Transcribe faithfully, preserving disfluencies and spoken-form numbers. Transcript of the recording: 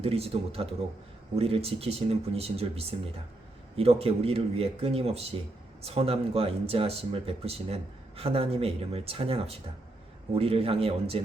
건드리지도 못하도록 우리를 지키시는 분이신 줄 믿습니다. 이렇게 우리를 위해 끊임없이 선함과 인자하심을 베푸시는 하나님의 이름을 찬양합시다. 우리를 향해 언제나